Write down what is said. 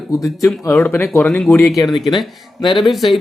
കുതിച്ചും അതോടൊപ്പം തന്നെ കുറഞ്ഞും കൂടിയൊക്കെയാണ് നിൽക്കുന്നത്. നിലവിൽ.